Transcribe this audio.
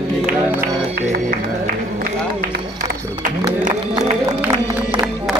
कहना।